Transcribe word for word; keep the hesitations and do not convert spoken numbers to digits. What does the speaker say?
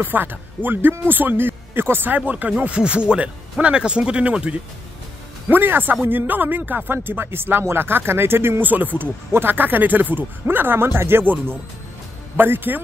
Fata wol dimmusol ni iko saybol ka ñoo fufu wole la muna ne ka sunkuti ndingol tuje muni ya sabu ñin dongo min ka fanti ba islam wala ka kana ite din musol futu wota ka kana ite le futu muna ramanta jegolu noma bari ke.